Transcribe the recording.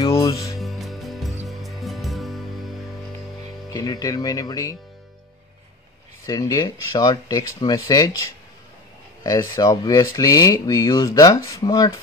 Use? Can you tell me, anybody? Send a short text message. As obviously we use the smartphone.